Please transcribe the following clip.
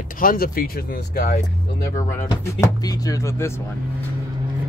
Tons of features in this guy. You'll never run out of features with this one.